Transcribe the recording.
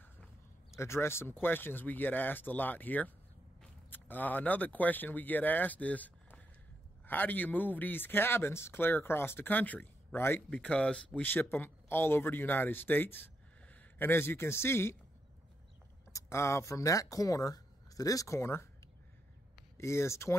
Address some questions we get asked a lot here. Another question we get asked is, how do you move these cabins clear across the country, right? Because we ship them all over the United States. And as you can see, from that corner to this corner is 20.